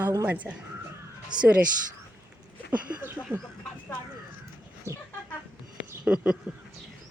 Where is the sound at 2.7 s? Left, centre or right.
Right.